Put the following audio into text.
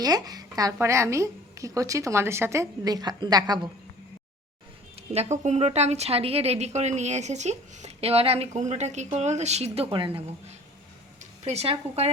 নিয়ে তারপরে আমি কি করছি তোমাদের সাথে দেখাবো। দেখো কুমড়োটা আমি ছাড়িয়ে রেডি করে নিয়ে এসেছি। এবারে আমি কুমড়োটা কী করবো, সিদ্ধ করে নেব প্রেশার কুকারে।